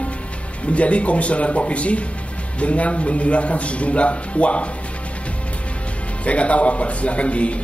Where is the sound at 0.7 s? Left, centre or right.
Left.